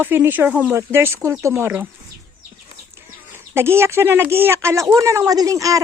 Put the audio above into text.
Finish your homework. There's school tomorrow. Nag-iyak siya na nag-iyak. Alauna ng madaling araw.